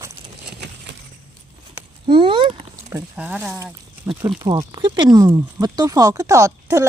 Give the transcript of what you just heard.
เพิ่นขาลาย มันเพิ่นพอคือเป็นหมู่ มันตัวพอคือถอดเทื่อละ